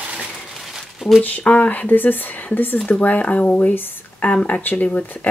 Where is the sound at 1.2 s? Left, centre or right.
Left.